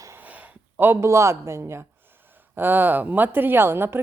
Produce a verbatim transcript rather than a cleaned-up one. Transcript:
Обладнання, е, матеріали. Наприклад,